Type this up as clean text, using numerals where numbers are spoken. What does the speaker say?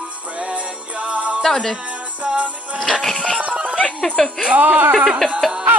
That would do. Oh.